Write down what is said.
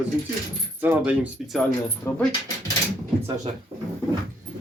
Близнюків. Це треба їм спеціально робити. Це вже.